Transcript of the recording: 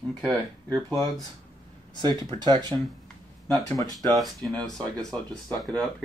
Okay, earplugs, safety protection, not too much dust, you know, so I guess I'll just suck it up.